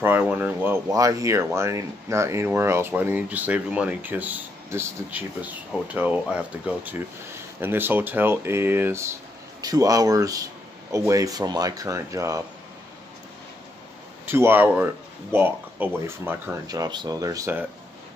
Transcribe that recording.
Probably wondering, well, why here? Why not anywhere else? Why didn't you just save your money? Because this is the cheapest hotel I have to go to. And this hotel is 2 hours away from my current job. 2 hour walk away from my current job, so there's that.